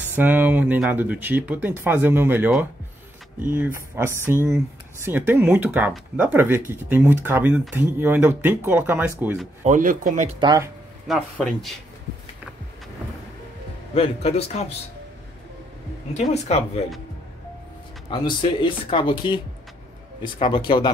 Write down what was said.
Nem nada do tipo. Eu tento fazer o meu melhor. E assim, sim, eu tenho muito cabo. Dá pra ver aqui que tem muito cabo, eu ainda tenho que colocar mais coisa. Olha como é que tá na frente. Velho, cadê os cabos? Não tem mais cabo, velho. A não ser esse cabo aqui. Esse cabo aqui é o da